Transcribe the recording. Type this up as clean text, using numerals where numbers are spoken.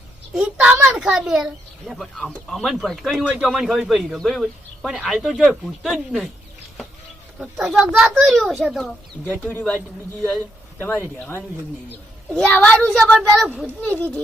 ઈ તમને ખબર. એટલે પણ અમન ભટકાયું હોય તો અમને ખબર પડી ગયો, બરોબર, પણ હાલ તો જોઈ ભૂત જ નહીં. ભૂત તો ચોક જતું રહ્યું છે તો. જતુરી વાત બીજી વાત, તમારે રહેવાનું છે કે નહીં રહેવાનું? રહેવાનું છે, પણ પેલા ભૂતની વિધિ.